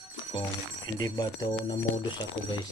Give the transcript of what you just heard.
Kung hindi ba to namudos ako, guys.